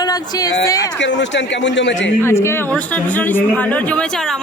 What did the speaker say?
লাগছে এসে। আজকের অনুষ্ঠান কেমন জমেছে? আজকে অনুষ্ঠান ভীষণ ভালো জমেছে আর।